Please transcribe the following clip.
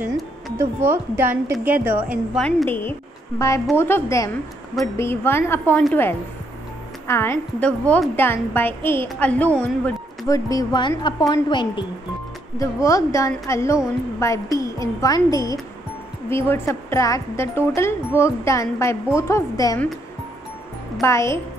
The work done together in one day by both of them would be 1 upon 12, and the work done by A alone would be 1 upon 20. The work done alone by B in one day, we would subtract the total work done by both of them by